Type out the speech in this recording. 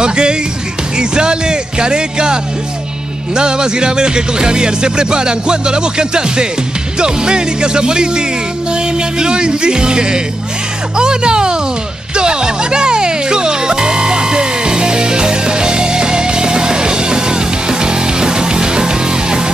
Ok, y sale Careca, nada más y nada menos que con Javier. Se preparan cuando la voz cantante, Doménica Saporiti, lo indique. 1, 2, 3. ¡Combate!